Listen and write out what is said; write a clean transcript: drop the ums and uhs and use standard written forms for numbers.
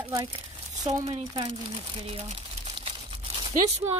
Like so many times in this video. This one.